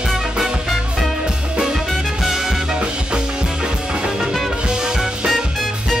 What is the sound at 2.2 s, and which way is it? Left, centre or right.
Swing music, centre.